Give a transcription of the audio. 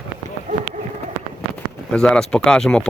Ми зараз покажемо.